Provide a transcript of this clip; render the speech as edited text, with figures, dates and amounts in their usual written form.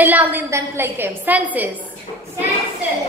Lalin then play game. Senses. Senses.